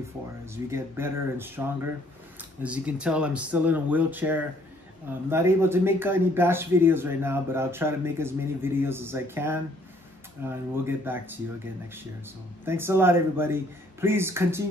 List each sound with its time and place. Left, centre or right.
0.7 s speech: centre